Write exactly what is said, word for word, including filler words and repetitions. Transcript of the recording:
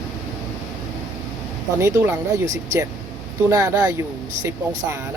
ตอนนี้ตู้หลังได้อยู่ สิบเจ็ด ตู้หน้าได้อยู่ สิบ องศา